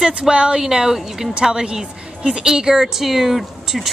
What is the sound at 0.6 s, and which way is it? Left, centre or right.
A woman's voice, centre.